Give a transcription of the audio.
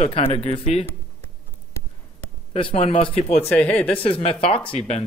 Kind of goofy. This one, most people would say, hey, this is methoxybenzene.